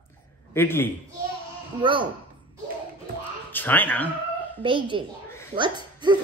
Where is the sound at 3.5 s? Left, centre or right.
Centre.